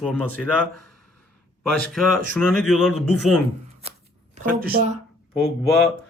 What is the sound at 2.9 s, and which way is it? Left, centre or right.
Speech, right.